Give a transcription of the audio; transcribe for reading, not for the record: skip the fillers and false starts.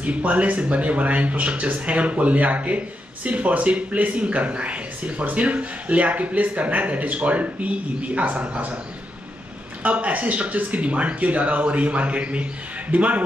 कि पहले से बने बनाए इंफ्रास्ट्रक्चर्स हैं उनको ले आके सिर्फ और सिर्फ प्लेसिंग करना है, सिर्फ और सिर्फ ले आके प्लेस करना है, that is called PEP आसान भाषा में। अब ऐसे स्ट्रक्चर्स की डिमांड क्यों ज़्यादा हो रही है मार्केट में? डिमांड।